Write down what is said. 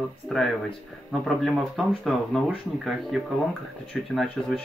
Подстраивать. Но проблема в том, что в наушниках и в колонках это чуть иначе звучит.